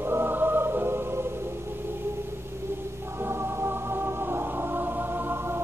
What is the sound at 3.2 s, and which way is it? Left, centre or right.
Music, right.